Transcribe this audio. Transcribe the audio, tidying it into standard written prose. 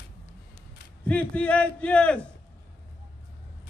58 years.